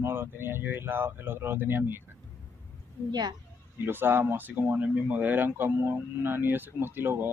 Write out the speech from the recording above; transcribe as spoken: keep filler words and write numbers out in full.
Uno lo tenía yo y la- el otro lo tenía mi hija. Ya. Y lo usábamos así como en el mismo día, eran como un anillo así como estilo.